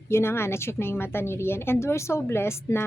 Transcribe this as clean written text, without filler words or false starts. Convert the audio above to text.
Yun na nga, na-check na yung mata ni Rian. And we're so blessed na